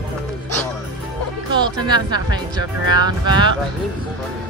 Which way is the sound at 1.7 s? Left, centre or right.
Centre.